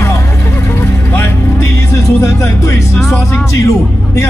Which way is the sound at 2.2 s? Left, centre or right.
Left.